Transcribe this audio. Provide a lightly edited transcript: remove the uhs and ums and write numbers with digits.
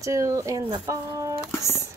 Still in the box.